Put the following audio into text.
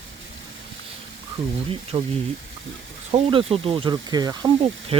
그 우리 저기 그 서울에서도 저렇게 한복.